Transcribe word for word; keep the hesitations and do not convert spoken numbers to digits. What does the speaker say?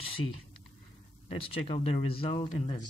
See, let's check out the result in the